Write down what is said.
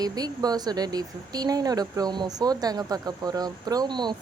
Big பாஸோட டே 59ஓட promo 4 தாங்க பார்க்க போகிறோம். ப்ரோமோ.